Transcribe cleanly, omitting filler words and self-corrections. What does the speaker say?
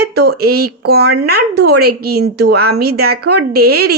তো এই কর্নার ধরে কিন্তু আমি দেখো 1.5।